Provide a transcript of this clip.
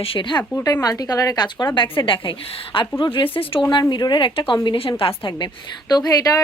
Shade, হ্যাঁ, পুরোটাই multi কালারের কাজ করা। ব্যাক সাইড দেখাই। আর পুরো ড্রেসে স্টোন আর মিররের একটা কম্বিনেশন কাজ থাকবে। তো ভাই, এটার